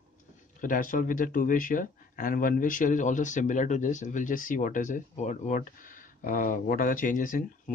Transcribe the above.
So that's all with the two-way shear. And one-way shear is also similar to this. We'll just see what is it, what are the changes in.